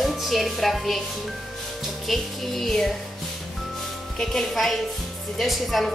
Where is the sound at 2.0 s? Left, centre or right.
Centre.